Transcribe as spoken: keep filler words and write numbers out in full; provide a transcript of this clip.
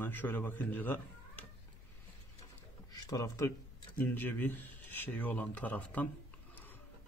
Şöyle bakınca da şu tarafta ince bir şeyi olan taraftan.